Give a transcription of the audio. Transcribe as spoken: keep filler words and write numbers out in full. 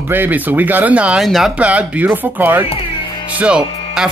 Baby, so we got a nine, not bad, beautiful card. So after